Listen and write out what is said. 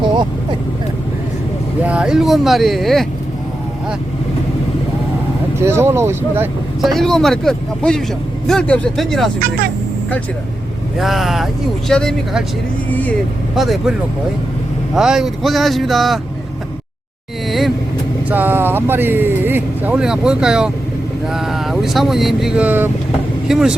야, 7마리. 야, 계속 올라오고 있습니다. 자, 7마리 끝. 자, 보십시오. 넣을 데 없어요. 던져놨습니다. 이렇게. 갈치를. 야, 이 우찌야 됩니까? 갈치. 이 바다에 버려놓고. 아이고, 고생하십니다. 자, 한 마리. 자, 올려 한번 볼까요? 야, 우리 사모님 지금 힘을.